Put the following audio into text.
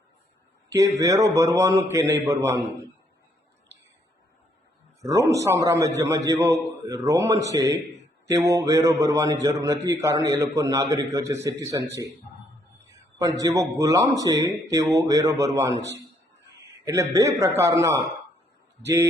કે વેરો ભરવાનું કે નહીં ભરવાનું. રોમ સામ્રાજ્યમાં જેવો રોમન છે તેઓ વેરો ભરવાની જરૂર નથી, કારણ એ લોકો નાગરિકો છે, સિટીઝન છે. પણ જેવો ગુલામ છે તેવો વેરો ભરવાનો છે. એટલે બે પ્રકારના જે.